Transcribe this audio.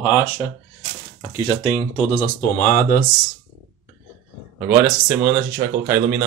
Borracha. Aqui já tem todas as tomadas. Agora essa semana a gente vai colocar a iluminação.